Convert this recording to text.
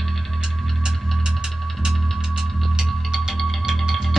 (no speech)